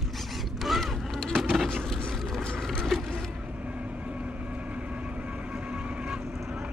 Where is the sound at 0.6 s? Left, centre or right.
Centre.